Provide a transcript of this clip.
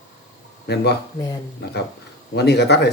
แม่นบ่ แม่น นะครับ วันนี้ก็ตัดให้